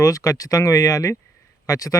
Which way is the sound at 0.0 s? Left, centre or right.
Left.